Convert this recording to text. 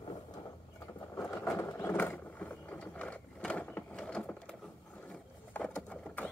(no speech)